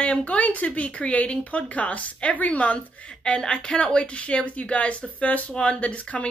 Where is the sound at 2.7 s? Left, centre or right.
Left.